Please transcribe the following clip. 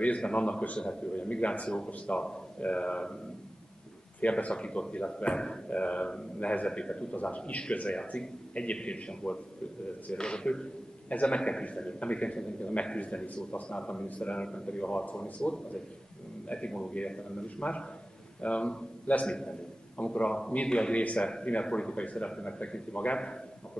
Részben annak köszönhető, hogy a migráció okozta félbeszakított, illetve nehezebbített utazás is közrejátszik, egyébként sem volt célra vezető. Ezzel meg kell küzdeni. Emlékeztem, hogy a megküzdeni szót használtam a miniszterelnök, nem pedig a harcolni szót, az egy etimológiai értelemben is más. Lesz mit tenni. Amikor a média egy része primer politikai szereplőnek tekinti magát, akkor